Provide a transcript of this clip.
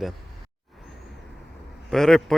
Перепаяв.